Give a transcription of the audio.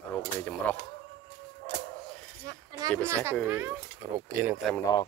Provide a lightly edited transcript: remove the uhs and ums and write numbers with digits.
រោគវាចម្រុះជាពិសេសគឺរោគគៀនឹងតែម្ដង។